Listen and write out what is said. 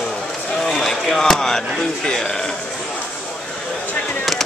Oh my god, Luthier.